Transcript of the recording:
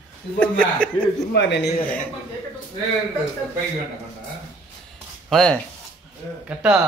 சும்மா நீ கரெக்டா.